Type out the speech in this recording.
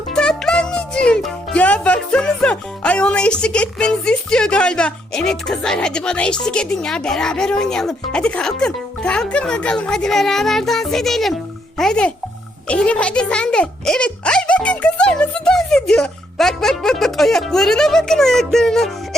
Tatlı anneciğim. Ya baksanıza. Ay, ona eşlik etmenizi istiyor galiba. Evet kızlar, hadi bana eşlik edin ya, beraber oynayalım. Hadi kalkın. Kalkın bakalım, hadi beraber dans edelim. Hadi. Elif, hadi sen de. Evet. Ay, bakın kızlar nasıl dans ediyor. Bak bak bak bak, ayaklarına bakın, ayaklarına.